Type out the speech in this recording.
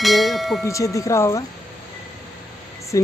ये आपको पीछे दिख रहा होगा।